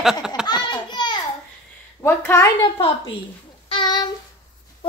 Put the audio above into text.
I'm a girl. What kind of puppy?